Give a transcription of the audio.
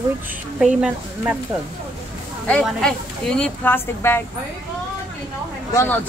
Which payment method? Hey, hey, do you need plastic bag? One or